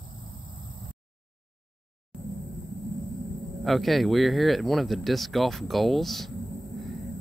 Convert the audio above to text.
Okay, we're here at one of the disc golf goals.